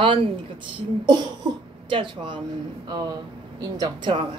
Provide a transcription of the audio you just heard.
난 이거 진짜 좋아하는 어, 인정. 드라마야.